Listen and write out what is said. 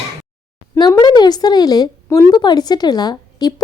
നമ്മുടെ നഴ്സറിയിൽ മുൻപ് പഠിച്ചിട്ടുള്ള ഇപ്പോൾ